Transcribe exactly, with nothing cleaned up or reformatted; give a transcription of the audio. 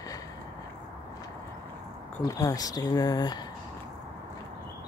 Come past in uh,